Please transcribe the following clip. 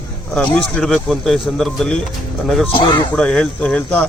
ಮೀಸಲಿಡಬೇಕು ಅಂತ ಈ ಸಂದರ್ಭದಲ್ಲಿ ನಗರಸಭೆಯವ್ರಿಗೂ ಕೂಡ ಹೇಳ್ತಾ.